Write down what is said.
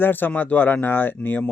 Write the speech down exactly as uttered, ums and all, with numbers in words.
સમાજ દ્વારા નિયમો.